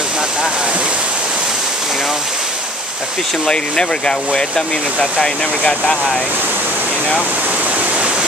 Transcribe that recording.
It's not that high, you know. The fishing lady never got wet. I mean, that tide never got that high, you know.